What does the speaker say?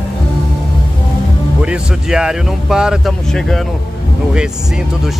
Por isso o diário não para, estamos chegando no recinto do